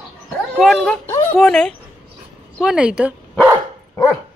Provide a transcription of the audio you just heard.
कोण ग? कोण आहे? कोण आहे इथं?